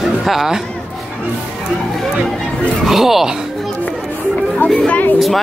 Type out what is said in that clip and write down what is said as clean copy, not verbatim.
Ha. Oh. Volgens mij.